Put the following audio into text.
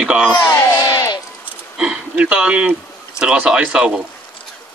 네. 일단 들어가서 아이스하고.